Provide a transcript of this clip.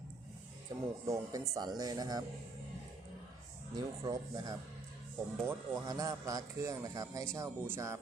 จมูกโด่งเป็นสันเลยนะครับ นิ้วครบนะครับ ผมโบ๊ทโอฮาน่าพระเครื่องนะครับ ให้เช่าบูชา